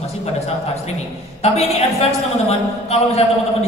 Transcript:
Masing-masing pada saat live streaming. Tapi ini advance, teman-teman. Kalau misalnya teman-teman di